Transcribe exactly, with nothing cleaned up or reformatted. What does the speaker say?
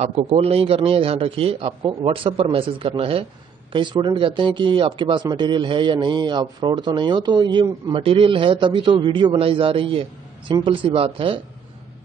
आपको कॉल नहीं करनी है, ध्यान रखिए, आपको व्हाट्सएप पर मैसेज करना है। कई स्टूडेंट कहते हैं कि आपके पास मटेरियल है या नहीं, आप फ्रॉड तो नहीं हो, तो ये मटेरियल है तभी तो वीडियो बनाई जा रही है, सिंपल सी बात है।